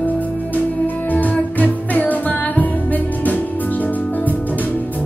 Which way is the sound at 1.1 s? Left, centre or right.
Left.